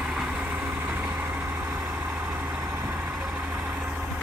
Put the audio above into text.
(no speech)